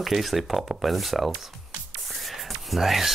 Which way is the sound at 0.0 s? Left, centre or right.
Centre.